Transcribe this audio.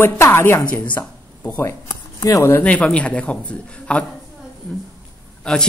会大量减少，不会，因为我的内分泌还在控制。好，。